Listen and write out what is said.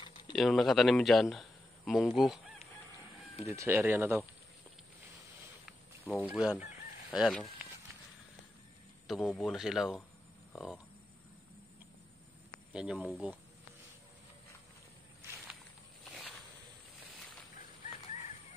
Yung nakatanim dyan, munggo. Dito sa area na to. Munggo yan. Ayan oh. Tumubo na sila oh. Oh. Yan yung munggo.